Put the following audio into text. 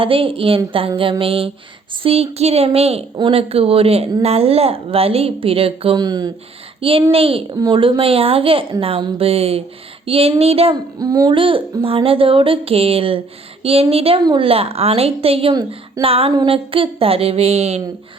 அதே என் தங்கமே, சீக்கிரமே உனக்கு ஒரு நல்ல வழி பிறக்கும். என்னை முழுமையாக நம்பு. என்னிடம் முழு மனதோடு கேள். என்னிடம் உள்ள அனைத்தையும் நான் உனக்கு தருவேன்.